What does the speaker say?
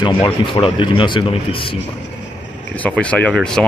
Morphin for a Day de 1995. Que ele só foi sair a versão.